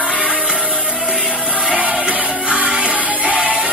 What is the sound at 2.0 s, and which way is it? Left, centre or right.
Music, right.